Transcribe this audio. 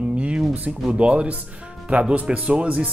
mil, 5 mil dólares para duas pessoas e